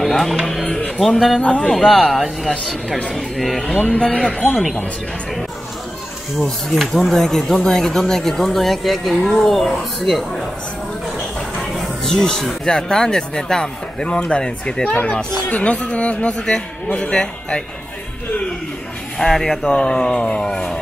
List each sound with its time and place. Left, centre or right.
0.0 s speech: centre
1.4 s speech: left
1.9 s speech: centre
3.7 s speech: left
6.4 s speech: centre
11.7 s music: centre
12.1 s speech: centre
14.9 s speech: left
19.1 s speech: centre